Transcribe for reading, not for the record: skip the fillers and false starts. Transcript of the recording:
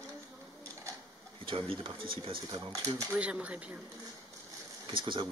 Et tu as envie de participer à cette aventure? Oui, j'aimerais bien. Qu'est-ce que ça vous